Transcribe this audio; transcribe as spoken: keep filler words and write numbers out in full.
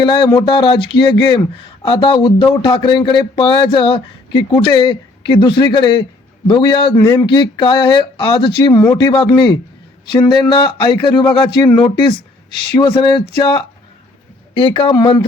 केलाय मोठा राजकीय गेम. आता उद्धव ठाकरेंकडे पळायचं की कुठे की दुसरीकडे? बघूया नेमकी काय आहे आजची मोठी बातमी. शिंदेंना आयकर विभागाची नोटीस, शिवसेनेच्या एका मंत्री.